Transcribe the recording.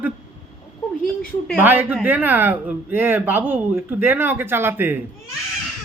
খুব হিংসুটে। ভাই একটু দে না, এ বাবু একটু দে না ওকে চালাতে।